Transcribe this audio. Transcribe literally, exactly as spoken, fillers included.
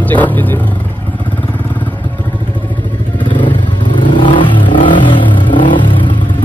Checkup कीजिए।